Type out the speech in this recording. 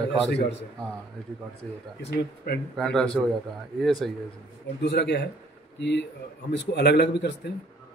Card से। हाँ, SD card से ही होता है। इसमें पेन ड्राइव से हो जाता है, ये सही है इसमें। और दूसरा क्या है कि हम इसको अलग अलग भी कर सकते हैं।